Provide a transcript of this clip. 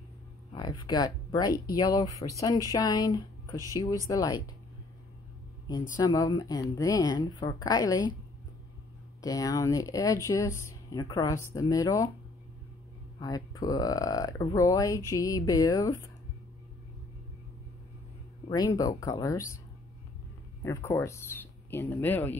I've got bright yellow for sunshine, because she was the light in some of them. And then for Kylie, down the edges and across the middle, I put Roy G. Biv rainbow colors. And of course, in the middle, you